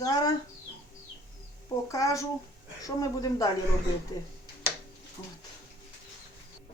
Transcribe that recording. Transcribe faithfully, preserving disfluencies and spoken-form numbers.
Зараз покажу, що ми будемо далі робити. От.